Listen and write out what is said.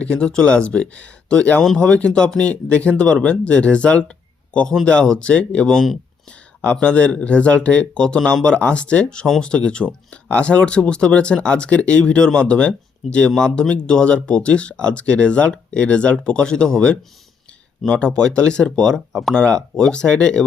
কিন্তু চলে আসবে। তো এমনভাবে কিন্তু আপনি দেখে নিতে পারবেন যে রেজাল্ট কখন দেওয়া হচ্ছে এবং আপনাদের রেজাল্টে কত নাম্বার আসছে, সমস্ত কিছু। আশা করছি বুঝতে পেরেছেন আজকের এই ভিডিওর মাধ্যমে যে মাধ্যমিক 2025 আজকে রেজাল্ট, এই রেজাল্ট প্রকাশিত হবে 9টা 45-এর পর। আপনারা ওয়েবসাইটে।